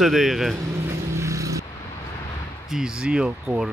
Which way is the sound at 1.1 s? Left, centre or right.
Right.